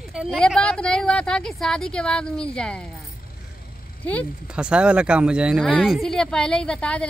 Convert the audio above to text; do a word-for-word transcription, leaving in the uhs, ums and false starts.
ये बात नहीं हुआ था कि शादी के बाद मिल जाएगा, ठीक? फंसाए वाला काम हो जाए ना बहनी। हाँ, इसीलिए पहले ही बता दे।